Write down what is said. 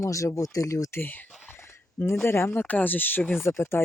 Може бути лютий. Недаремно кажуть, що він запитає.